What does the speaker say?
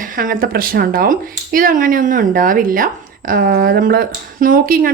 അങ്ങനത്തെ പ്രശ്നം ഉണ്ടാവും. ഇതങ്ങനെയൊന്നും ഉണ്ടാവില്ല. നമ്മൾ നോക്കി.